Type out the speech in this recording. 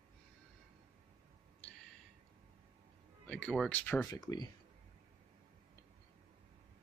Like, it works perfectly.